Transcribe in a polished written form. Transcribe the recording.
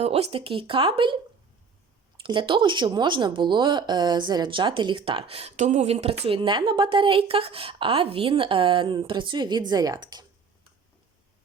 Ось такий кабель для того, щоб можна було заряджати ліхтар. Тому він працює не на батарейках, а він працює від зарядки.